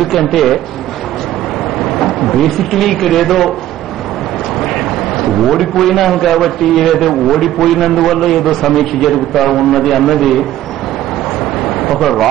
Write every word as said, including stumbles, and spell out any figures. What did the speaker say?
ఎందుకంటే బేసిక్లీ ఇక్కడ ఏదో ఓడిపోయినాం కాబట్టి, ఏదో ఓడిపోయినందువల్ల ఏదో సమీక్ష జరుగుతూ ఉన్నది అన్నది ఒక.